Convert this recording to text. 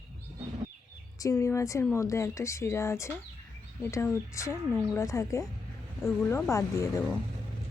চিংড়ি মাছের মধ্যে একটা শিরা আছে, এটা হচ্ছে নোংরা থাকে, ওইগুলো বাদ দিয়ে দেবো।